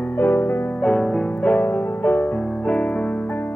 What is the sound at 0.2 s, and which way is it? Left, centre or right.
Music, left.